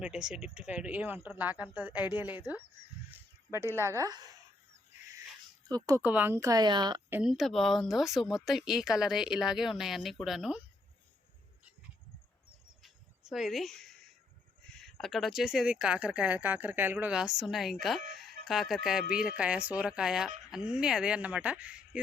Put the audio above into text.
పెట్టేసి డిప్టిఫైడ్ ఏమంటారు నాకంత ఐడియా లేదు. బట్ ఇలాగా ఒక్కొక్క వంకాయ ఎంత బాగుందో. సో మొత్తం ఈ కలరే ఇలాగే ఉన్నాయి అన్నీ కూడాను. సో ఇది అక్కడ వచ్చేసి అది కాకరకాయలు కూడా కాస్తున్నాయి. ఇంకా కాకరకాయ, బీరకాయ, సోరకాయ అన్నీ అదే అన్నమాట. ఇది.